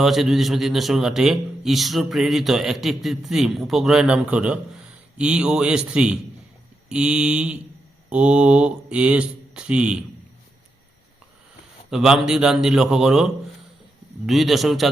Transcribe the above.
আছে 2.3.8-এ ইসরো প্রেরিত একটি কৃত্রিম উপগ্রহের নাম করো EOS 3, EOS 3। বাম দিক ডান দিক লক্ষ্য করো। 2.4।